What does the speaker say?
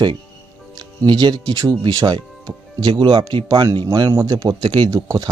নিজের কিছু বিষয় যেগুলো আপনি পাননি, মনের মধ্যে প্রত্যেকেই দুঃখ।